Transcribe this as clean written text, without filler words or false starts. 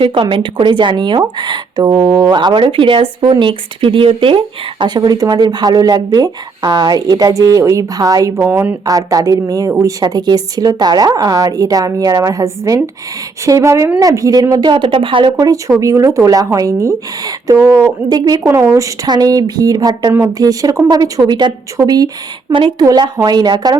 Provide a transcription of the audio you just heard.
Comment করে জানিও। তো আবারও ফিরে আসবো নেক্সট ভিডিওতে, আশা করি তোমাদের ভালো লাগবে। আর এটা যে ওই ভাই বোন আর তাদের মেয়ে উড়িষ্যা থেকে এসেছিলো তারা, আর এটা আমি আর আমার হাজব্যান্ড। সেইভাবে না ভিড়ের মধ্যে অতটা ভালো করে ছবিগুলো তোলা হয়নি। তো দেখবে কোনো অনুষ্ঠানে ভিড় ভাট্টার মধ্যে সেরকমভাবে ছবি মানে তোলা হয় না, কারণ।